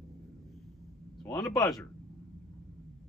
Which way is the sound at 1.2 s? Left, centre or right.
Centre.